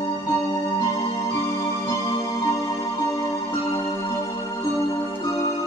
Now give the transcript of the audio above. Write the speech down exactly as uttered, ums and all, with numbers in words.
(no speech)